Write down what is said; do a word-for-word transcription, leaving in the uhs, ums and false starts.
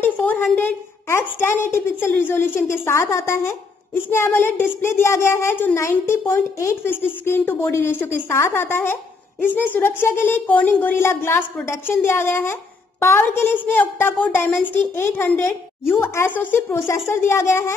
Four hundred x ten eighty pixel resolution के साथ आता है। इसमें एमोलेड डिस्प्ले दिया गया है जो नब्बे पॉइंट आठ फीसदी screen to body ratio के साथ आता है। इसमें सुरक्षा के लिए cornering gorilla glass protection दिया गया है। पावर के लिए इसमें octa core Dimensity eight hundred U S O C processor दिया गया है।